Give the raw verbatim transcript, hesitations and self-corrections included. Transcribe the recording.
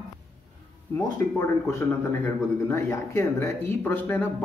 Most important question ಅಂತಾನೆ ಹೇಳ್ಬೋದು ಇದನ್ನ. ಯಾಕೆ ಅಂದ್ರೆ ಈ ಪ್ರಶ್ನೆನ.